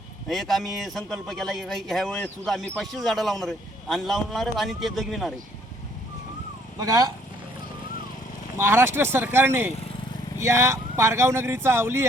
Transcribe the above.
एक आम्ही संकल्प केला की ह्या वेळेस सुद्धा आम्ही 500 झाडं लावणार आहे आणि लावणार आणि ते जगविणार आहे. बघा, महाराष्ट्र सरकारने या पारगाव नगरीचा अवलिया.